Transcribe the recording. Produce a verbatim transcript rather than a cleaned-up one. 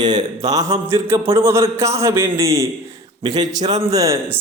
தாகம் தீர்க்கப்படுவதற்காக வேண்டி மிகச்சிறந்த.